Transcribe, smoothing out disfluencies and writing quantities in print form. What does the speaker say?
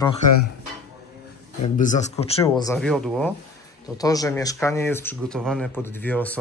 Trochę jakby zaskoczyło, zawiodło, to to, że mieszkanie jest przygotowane pod dwie osoby.